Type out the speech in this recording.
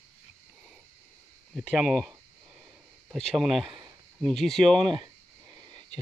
Facciamo un'incisione.